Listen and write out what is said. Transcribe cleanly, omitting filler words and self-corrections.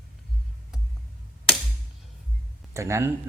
จากนั้น